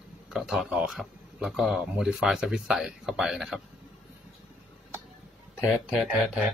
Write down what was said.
ก็ถอดออกครับ แล้วก็ modify switch ใส่เข้าไปนะครับ test test test test.